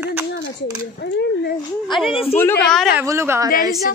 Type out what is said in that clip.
नहीं आना चाहिए। अरे नहीं, अरे वो लोग आ रहा है, वो लोग आ रहा है।